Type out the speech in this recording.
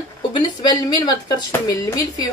وبالنسبة للميل ما ذكرتش الميل، الميل فيه.